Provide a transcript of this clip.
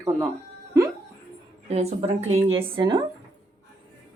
పెట్టుకుందాం. శుభ్రం క్లీన్ చేస్తాను.